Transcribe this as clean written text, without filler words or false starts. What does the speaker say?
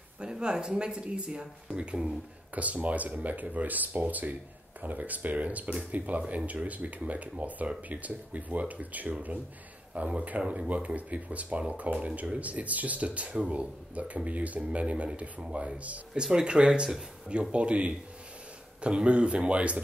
But it works and makes it easier. We can customize it and make it a very sporty kind of experience, but if people have injuries, we can make it more therapeutic. We've worked with children and we're currently working with people with spinal cord injuries. It's just a tool that can be used in many, many different ways. It's very creative. Your body can move in ways that